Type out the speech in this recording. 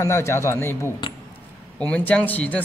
看到夹爪内部，我们将其这。